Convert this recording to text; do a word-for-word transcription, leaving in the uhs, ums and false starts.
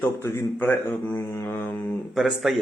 Тобто він перестає.